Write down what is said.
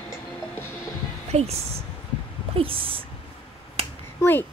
Peace. Peace. Wait.